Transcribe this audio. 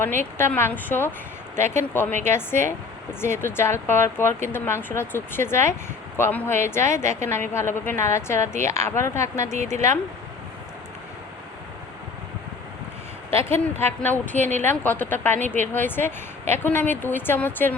অনেকটা মাংস দেখেন কমে গেছে, যেহেতু জাল পাওয়ার পর কিন্তু মাংসটা চুপসে যায়, কম হয়ে যায়। দেখেন আমি ভালোভাবে নাড়াচাড়া দিয়ে আবারও ঢাকনা দিয়ে দিলাম। দেখেন ঢাকনা উঠিয়ে নিলাম, কতটা পানি বের হয়েছে। এখন আমি 2 চামচের